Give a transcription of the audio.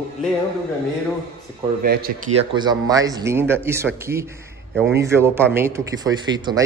Leandro Gameiro, esse Corvette aqui é a coisa mais linda. Isso aqui é um envelopamento que foi feito na